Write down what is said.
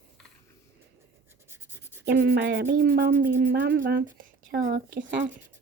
Bim bam bim bam bim bam bam. Çok güzel.